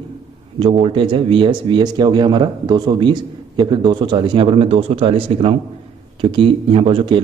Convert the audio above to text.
जो वोल्टेज है VS क्या हो गया हमारा 220 या फिर 240। यहाँ पर मैं 240 लिख रहा हूँ क्योंकि यहाँ पर जो